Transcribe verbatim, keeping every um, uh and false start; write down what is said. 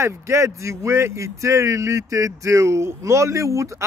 Life get the way e take really take dey o. Nollywood.